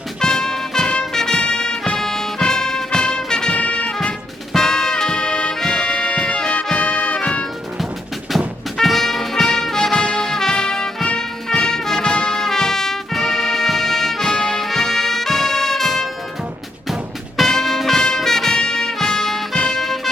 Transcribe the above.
(no speech)